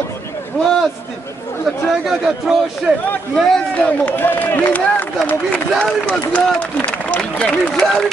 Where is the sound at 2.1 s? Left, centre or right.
Centre.